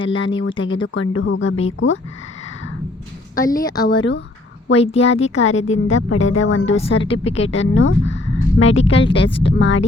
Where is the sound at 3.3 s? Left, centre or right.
Left.